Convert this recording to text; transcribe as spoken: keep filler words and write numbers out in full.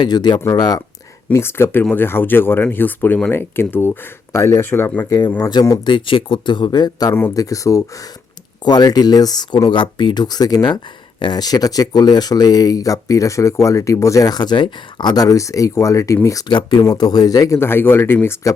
যদি আপনারা মিক্সড গাপ্পির মধ্যে হাউজে করেন হিউজ পরিমাণে, কিন্তু তাইলে আসলে আপনাকে মাঝে মধ্যেই চেক করতে হবে তার মধ্যে কিছু কোয়ালিটি লেস কোনো গাপ্পি ঢুকছে কিনা। সেটা চেক করলে আসলে এই গাপ্পির আসলে কোয়ালিটি বজায় রাখা যায়। আদারওয়াইজ এই কোয়ালিটি মিক্সড গাপ্পির মতো হয়ে যায়, কিন্তু high quality mixed.